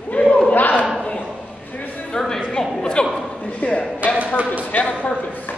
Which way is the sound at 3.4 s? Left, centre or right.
Left.